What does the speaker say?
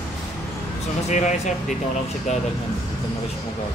So nasira yung sir, dito na lang siya dadalhan. Dito na rin siya magawa.